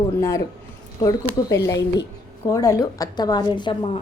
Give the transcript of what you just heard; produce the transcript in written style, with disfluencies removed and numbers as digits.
ఉన్నారు. కొడుకుకు పెళ్ళయింది. కోడలు అత్తవారింట.